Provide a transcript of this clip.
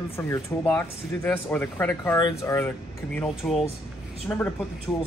From your toolbox to do this, or the credit cards or the communal tools. Just remember to put the tools